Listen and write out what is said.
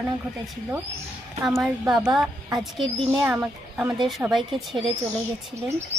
ঘটেছিল। আমার বাবা আজকের দিনে আমাদের সবাইকে ছেড়ে চলে গেছিলেন।